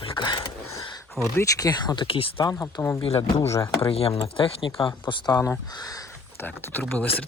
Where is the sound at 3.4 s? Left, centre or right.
Left.